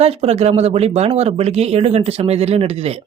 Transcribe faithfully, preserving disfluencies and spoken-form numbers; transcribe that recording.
ರಾಜಪುರ ಗ್ರಾಮದ ಬಳಿ ಭಾನುವಾರ ಬೆಳಗ್ಗೆ ಏಳು ಗಂಟೆ ಸಮಯದಲ್ಲಿ ನಡೆದಿದೆ.